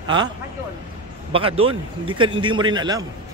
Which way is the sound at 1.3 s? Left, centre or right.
Centre.